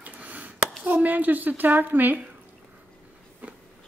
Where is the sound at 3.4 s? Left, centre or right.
Right.